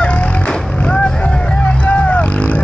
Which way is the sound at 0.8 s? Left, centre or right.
Left.